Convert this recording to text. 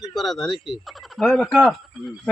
কি করা যায় নাকি? এই বেকা।